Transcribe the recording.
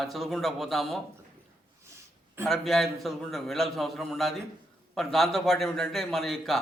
చదువుకుంటూ పోతామో అరబ్బీ ఆయతులు చదువుకుంటూ వెళ్ళాల్సిన అవసరం ఉన్నది. మరి దాంతోపాటు ఏమిటంటే మన యొక్క